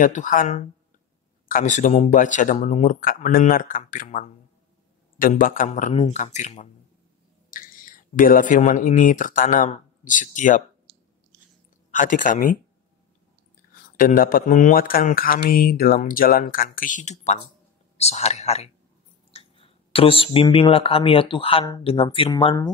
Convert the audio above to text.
Ya Tuhan, kami sudah membaca dan mendengarkan firman-Mu dan bahkan merenungkan firman-Mu. Biarlah firman ini tertanam di setiap hati kami dan dapat menguatkan kami dalam menjalankan kehidupan sehari-hari. Terus bimbinglah kami ya Tuhan dengan firman-Mu.